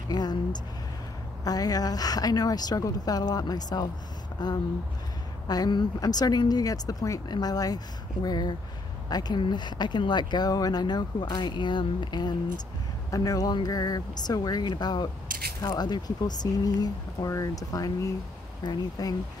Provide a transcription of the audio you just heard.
And I know I struggled with that a lot myself. I'm starting to get to the point in my life where I can let go, and I know who I am, and I'm no longer so worried about how other people see me or define me or anything.